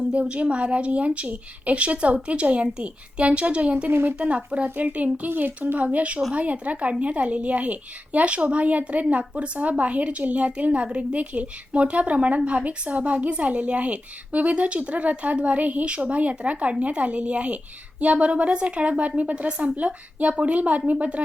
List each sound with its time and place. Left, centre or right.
0.1 s a woman's voice: right
5.3 s speech: right
5.7 s a woman's voice: right